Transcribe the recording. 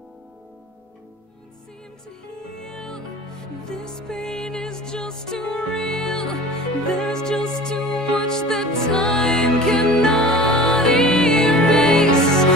Seem to heal. This pain is just too real. There's just too much that time cannot erase.